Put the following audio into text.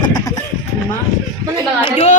Ayo.